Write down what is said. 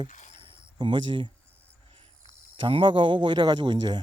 그 뭐지, 장마가 오고 이래 가지고 이제.